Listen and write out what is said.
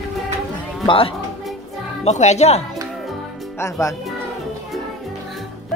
Mợ ơi, mợ khỏe chưa? À, vâng.